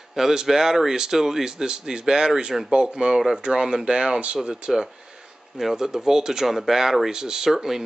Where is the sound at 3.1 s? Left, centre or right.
Centre; by 4.3 s right.